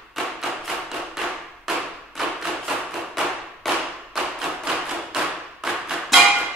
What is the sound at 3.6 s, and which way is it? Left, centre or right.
Thump, centre.